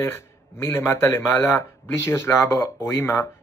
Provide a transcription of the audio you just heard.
מלמטה למעלה, בלי שיש לה אבא או אמא.